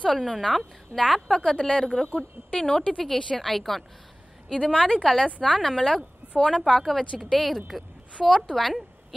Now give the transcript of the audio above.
சொல்லணுன்னா இந்த ஆப் பக்கத்தில் இருக்கிற குட்டி நோட்டிஃபிகேஷன் ஐகான், இது மாதிரி கலர்ஸ் தான் நம்மளை ஃபோனை பார்க்க வச்சுக்கிட்டே இருக்குது. Fourth one,